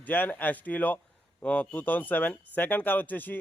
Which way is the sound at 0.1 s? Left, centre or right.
Left.